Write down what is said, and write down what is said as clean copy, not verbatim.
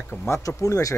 একমাত্র পূর্ণিমা শাড়ি।